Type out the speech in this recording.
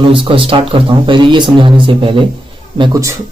चलो इसको स्टार्ट करता हूँ। पहले ये समझाने से पहले मैं कुछ